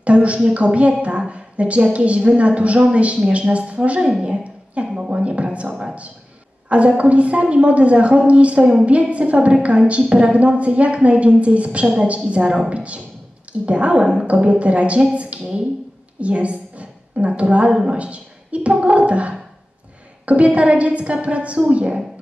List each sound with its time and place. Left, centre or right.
0.0 s a woman's voice: right
4.3 s a sound: right
4.9 s speech: right
5.2 s a woman's voice: right
16.2 s a sound: right
17.4 s a woman's voice: right
17.9 s gargling: right
20.2 s a woman's voice: right